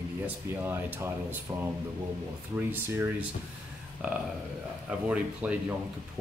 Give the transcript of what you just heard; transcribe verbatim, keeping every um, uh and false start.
The S P I titles from the World War Three series. Uh, I've already played Yom Kippur.